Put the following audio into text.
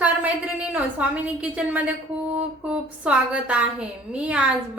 नमस्कार मैत्रिणीनो, स्वामिनी किचनमध्ये खूप खूप स्वागत आहे. मी आज